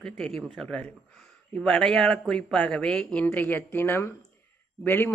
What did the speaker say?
தெரியும் சொல்கிறாரு. இவ்வடையாள குறிப்பாகவே இன்றைய தினம் வெளி.